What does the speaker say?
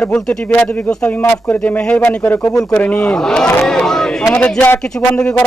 ভুল ত্রুটি বেয়াদবি গোস্তাখি মাফ করে দিয়ে মেহেরবানি করে কবুল করে নিন। আমাদের যা কিছু বন্দগি করা।